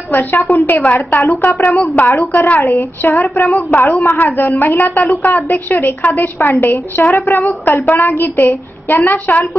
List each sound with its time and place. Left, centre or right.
0.1 s a woman's voice: left
2.6 s a woman's voice: left